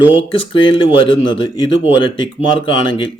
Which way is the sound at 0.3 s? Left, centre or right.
Left.